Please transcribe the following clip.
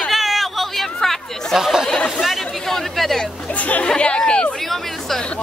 No, well, we have practice. So you better be going to bed early. Yeah, Case. What do you want me to say?